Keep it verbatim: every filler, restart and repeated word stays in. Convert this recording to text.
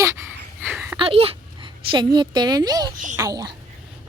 เอาเอียฉันเนี่ยเต็มไหมไอ้อะ。